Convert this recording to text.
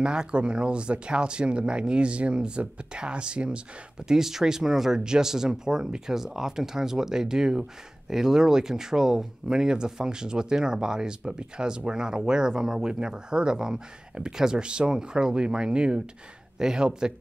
Macrominerals, the calcium, the magnesiums, the potassiums, but these trace minerals are just as important because oftentimes what they do, they literally control many of the functions within our bodies, but because we're not aware of them or we've never heard of them, and because they're so incredibly minute, they help the